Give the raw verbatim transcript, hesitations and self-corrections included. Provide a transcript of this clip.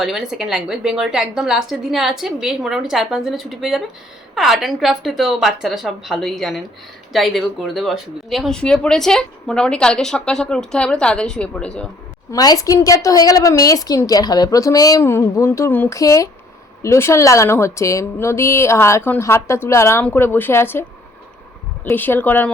মানে second language. বেঙ্গলিটা একদম লাস্টের দিনে আছে, বেশ মোটামুটি চার পাঁচ দিনে ছুটি পেয়ে যাবে। আর আর্ট অ্যান্ড ক্রাফটে তো বাচ্চারা সব ভালোই জানেন, যাই দেবে করে দেবে, অসুবিধা। এখন শুয়ে পড়েছে, মোটামুটি কালকে সকাল সকাল উঠতে হবে বলে তাড়াতাড়ি শুয়ে পড়েছে। মায়ের স্কিন কেয়ার তো হয়ে গেল, এবার মেয়ের স্কিন কেয়ার হবে। প্রথমে বুন্তুর মুখে লোশন লাগানো হচ্ছে। নদী এখন হাতটা তুলে আরাম করে বসে আছে ফেসিয়াল করার।